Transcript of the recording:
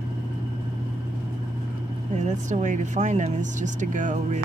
Yeah, that's the way to find them, is just to go really.